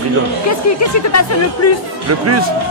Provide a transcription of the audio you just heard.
Qu'est-ce qui te passionne le plus? Le plus?